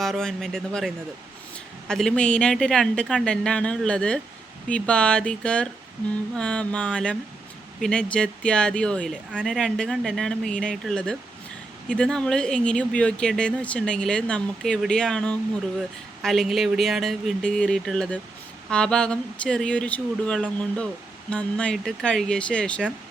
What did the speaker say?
Ointment എന്ന് പറയുന്നത്. അതിൽ മെയിനായിട്ട് രണ്ട് കണ്ടൻറ്റാണ് ഉള്ളത്. വിഭാതികർ മാലം, പിന്നെ ജത്യാദി ഓയിൽ. അങ്ങനെ രണ്ട് കണ്ടൻറ്റാണ് മെയിനായിട്ടുള്ളത്. ഇത് നമ്മൾ എങ്ങനെ ഉപയോഗിക്കേണ്ടതെന്ന് വെച്ചിട്ടുണ്ടെങ്കിൽ, നമുക്ക് എവിടെയാണോ മുറിവ് അല്ലെങ്കിൽ എവിടെയാണ് വിണ്ട് കീറിയിട്ടുള്ളത് ആ ഭാഗം ചെറിയൊരു ചൂടുവെള്ളം കൊണ്ടോ നന്നായിട്ട് കഴുകിയ ശേഷം.